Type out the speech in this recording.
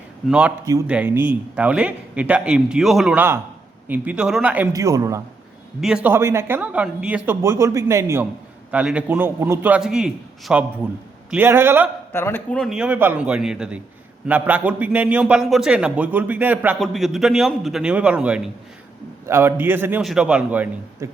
Not Q দেয়নি, তাহলে এটা এমটিও হলো না, এমপি তো হলো না, এমটিও হলো না, ডিএস তো হবেই না। কেন? কারণ ডিএস তো বৈকল্পিক ন্যায় নিয়ম। তাহলে এটা কোনো কোনো উত্তর আছে কি? সব ভুল। ক্লিয়ার হয়ে গেল? তার মানে কোনো নিয়মে পালন করেনি এটাতে, না প্রাকল্পিক ন্যায় নিয়ম পালন করছে, না বৈকল্পিক ন্যায়, প্রাকল্পিক দুটো নিয়ম, দুটো নিয়মে পালন করেনি, আবার ডিএসএ নিয়ম সেটাও পালন করেনি। তো।